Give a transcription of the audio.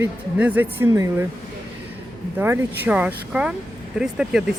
Не зацінили. Далі чашка 350.